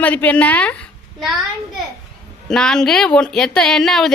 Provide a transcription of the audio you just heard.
மதிப்பு என்ன? 4. 4. என்ன ஆகுது?